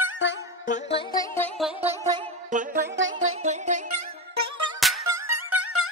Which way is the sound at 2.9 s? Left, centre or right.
Right.